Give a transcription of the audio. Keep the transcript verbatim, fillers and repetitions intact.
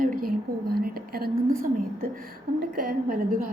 എവിടേക്കെങ്കിലും പോകാനായിട്ട് ഇറങ്ങുന്ന സമയത്ത് നമ്മുടെ വലതു.